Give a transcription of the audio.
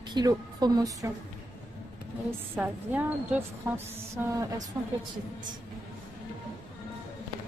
Kilo promotion. Et ça vient de France. Elles sont petites.